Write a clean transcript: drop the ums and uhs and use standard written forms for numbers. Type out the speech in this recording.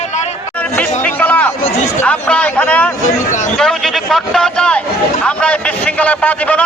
বিশৃঙ্খলা আমরা এখানে কেউ যদি করতেও চায়, আমরা এই বিশৃঙ্খলায় পা দিব না।